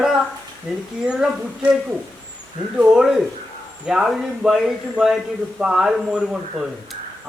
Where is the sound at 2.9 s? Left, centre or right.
Centre.